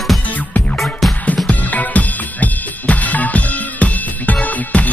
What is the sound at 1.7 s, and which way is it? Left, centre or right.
Drum kit, left.